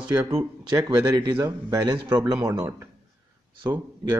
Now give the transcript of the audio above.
You have to check whether it is a balanced problem or not. So you